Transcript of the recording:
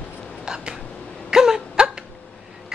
Up. Come on, up.